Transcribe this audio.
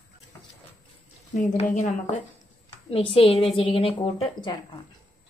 ഇതിലേക്ക് നമുക്ക് മിക്സ് ചെയ്ത് വെച്ചിരിക്കുന്ന കൂട്ട് ചേർക്കണം.